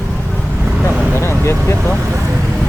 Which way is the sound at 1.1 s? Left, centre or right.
Left.